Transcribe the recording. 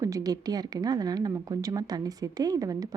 கொஞ்சம் கெட்டியாக இருக்குங்க. அதனால் நம்ம கொஞ்சமாக தண்ணி சேர்த்து இதை வந்து